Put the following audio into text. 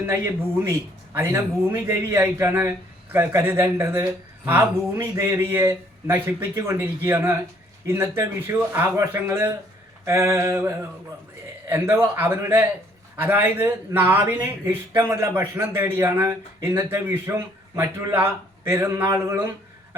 ഈ ഭൂമി, അതിനെ ഭൂമി ദേവിയായിട്ടാണ് കരുതേണ്ടത്. ആ ഭൂമി ദേവിയെ നശിപ്പിച്ചു കൊണ്ടിരിക്കുകയാണ്. ഇന്നത്തെ വിഷു ആഘോഷങ്ങൾ എന്തോ അവരുടെ, അതായത് നാവിന് ഇഷ്ടമുള്ള ഭക്ഷണം തേടിയാണ് ഇന്നത്തെ വിഷുവും മറ്റുള്ള പെരുന്നാളുകളും.